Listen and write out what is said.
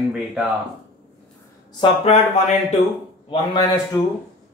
Beta. Subtract 1 and 2, 1 minus 2.